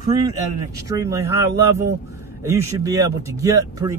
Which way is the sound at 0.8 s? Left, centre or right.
Centre.